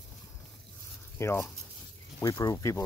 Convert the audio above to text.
You know, we prove people